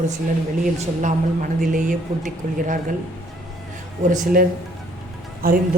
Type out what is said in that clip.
ஒரு சிலர் வெளியில் சொல்லாமல் மனதிலேயே பூட்டிக் கொள்கிறார்கள். ஒரு சிலர் அறிந்து.